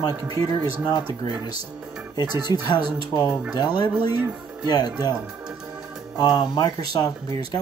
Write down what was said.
My computer is not the greatest. It's a 2012 Dell, I believe? Yeah, Dell. Microsoft computer. It's got